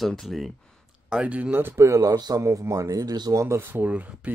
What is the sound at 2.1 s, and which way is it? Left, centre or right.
Speech, right.